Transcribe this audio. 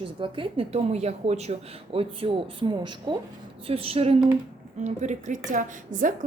Щось блакитне, тому я хочу оцю смужку, цю ширину перекриття.